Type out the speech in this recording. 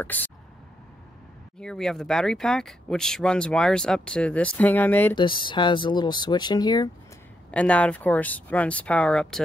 Here we have the battery pack, which runs wires up to this thing I made. This has a little switch in here, and that of course runs power up to